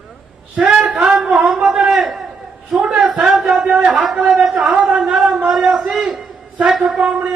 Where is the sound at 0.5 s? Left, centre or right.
Centre.